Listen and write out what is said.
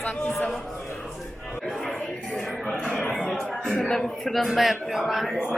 Pizza bu. Şurada bir fırında yapıyorlar.